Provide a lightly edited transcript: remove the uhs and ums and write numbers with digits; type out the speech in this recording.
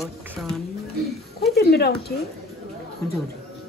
खोइ त्यो मेरो औँठी? कुन चाहिँ औँठी?